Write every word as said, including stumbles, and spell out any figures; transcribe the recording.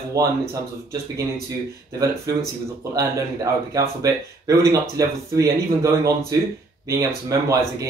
One in terms of just beginning to develop fluency with the Quran, learning the Arabic alphabet, building up to level three, and even going on to being able to memorize again.